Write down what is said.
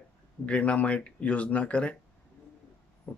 ग्रेनामाइट use ना करें।